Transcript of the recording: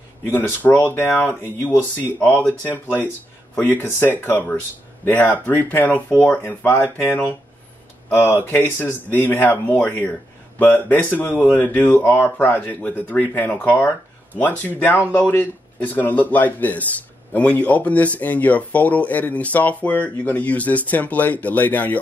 You're going to scroll down and you will see all the templates for your cassette covers. They have 3-panel, 4, and 5-panel cases. They even have more here. But basically, we're going to do our project with the 3-panel card. Once you download it, it's going to look like this. And when you open this in your photo editing software, you're going to use this template to lay down your